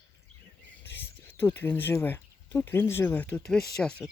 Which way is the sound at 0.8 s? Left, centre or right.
Centre.